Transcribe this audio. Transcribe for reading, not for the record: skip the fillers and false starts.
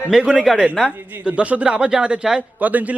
মেগুনি কাঠের না? তো দর্শকদের আবার জানাতে চাই কত ইঞ্চি?